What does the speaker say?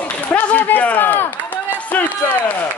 Bravo, Super. Super.